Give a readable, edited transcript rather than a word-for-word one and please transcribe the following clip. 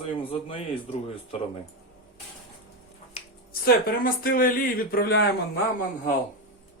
З однієї і з другої сторони. Все, перемастили олію і відправляємо на мангал.